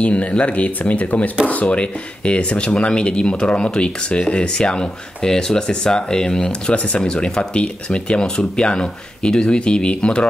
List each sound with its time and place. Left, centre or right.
0.0 s speech: left
1.7 s speech: left